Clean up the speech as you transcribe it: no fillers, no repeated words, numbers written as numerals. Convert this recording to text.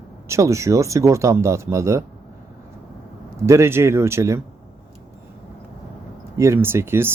Çalışıyor. Sigortam da atmadı. Dereceyle ölçelim. 28.